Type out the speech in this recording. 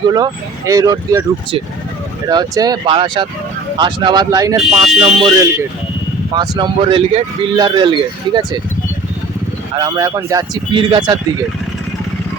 গুলো এই রোড দিয়ে ঢুকছে। এটা হচ্ছে বারাসাত হাসনাবাদ লাইনের 5 নম্বর রেলগেট, 5 নম্বর রেলগেট, বিল্লার রেলগেট, ঠিক আছে। আর আমরা এখন যাচ্ছি পীরগাছার দিকে।